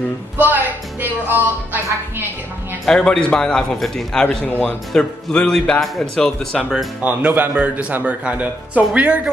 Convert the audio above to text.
But they were all, like, I can't get my hands on. Everybody's buying the iPhone 15, every single one. They're literally back until December, November, December, kind of. So we are going